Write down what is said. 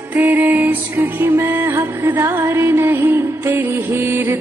तेरे इश्क की मैं हकदार नहीं, तेरी हीर।